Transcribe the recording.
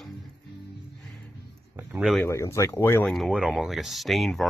Like I'm really like, it's like oiling the wood almost, like a stain varnish.